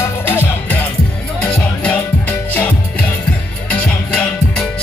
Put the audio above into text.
Champion, champion, champion, champion.